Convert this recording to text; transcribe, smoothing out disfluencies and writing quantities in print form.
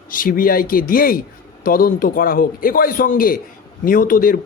সিবিআইকে দিয়েই তদন্ত করা হোক। একই সঙ্গে নিহতদের